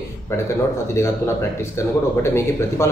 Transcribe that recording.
වැඩ කරනකොට සති දෙකක් තුනක් ප්‍රැක්ටිස් කරනකොට ඔබට මේකේ ප්‍රතිඵල.